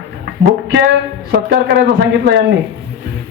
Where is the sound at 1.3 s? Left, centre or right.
Right.